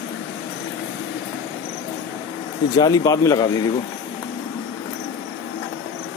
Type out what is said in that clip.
ये जाली बाद में लगा दी देखो।